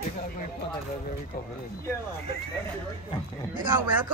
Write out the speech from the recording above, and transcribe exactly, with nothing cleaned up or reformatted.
You got welcome.